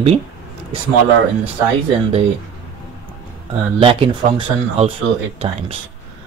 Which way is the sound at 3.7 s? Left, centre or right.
Right.